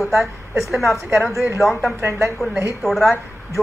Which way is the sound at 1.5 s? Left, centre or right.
Centre.